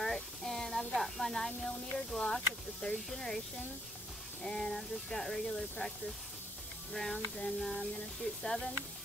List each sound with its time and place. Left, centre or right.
0.0 s speech: centre